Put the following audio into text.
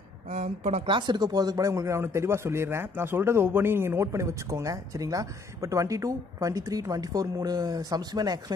இப்போ நான் கிளாஸ் எடுக்க போகிறதுக்கு முன்னாடி உங்களுக்கு நான் ஒன்று தெளிவாக சொல்லிடுறேன். நான் சொல்கிறது ஒவ்வொன்றையும் நீங்கள் நோட் பண்ணி வச்சுக்கோங்க, சரிங்களா? இப்போ 22, 23, 24 மூணு சம்ஸுமே நான் எக்ஸ்பிளைன்.